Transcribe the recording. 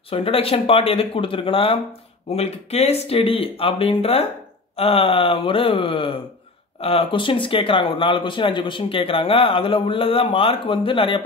So introduction part எதுக்கு கொடுத்துருக்குன்னா, உங்களுக்கு case study அப்படின்ற ஒரு கொஸ்டின்ஸ் கேட்குறாங்க. ஒரு 4 கொஸ்டின் 5 கொஸ்டின் கேட்குறாங்க. அதில் உள்ளதான் மார்க் வந்து நிறைய.